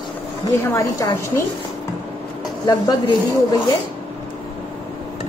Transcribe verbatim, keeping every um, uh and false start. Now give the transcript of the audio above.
ये हमारी चाशनी लगभग रेडी हो गई है।